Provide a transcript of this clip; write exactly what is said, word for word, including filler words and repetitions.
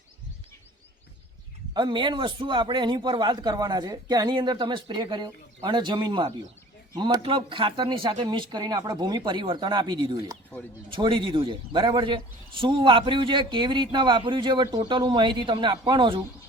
હવે મેન વસ્તુ આપણે એની પર વાત કરવાના છે કે આની અંદર તમે સ્પ્રે કર્યો અને જમીનમાં આપ્યું, મતલબ ખાતરની સાથે મિક્સ કરીને આપણે ભૂમિ પરિવર્તન આપી દીધું છે, છોડી દીધું છે, બરાબર છે. શું વાપર્યું છે, કેવી રીતના વાપર્યું છે, હવે ટોટલ હું માહિતી તમને આપવાનો છું.